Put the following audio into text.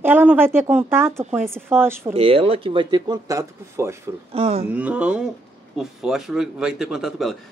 Ela não vai ter contato com esse fósforo? Ela que vai ter contato com o fósforo. Não o fósforo vai ter contato com ela.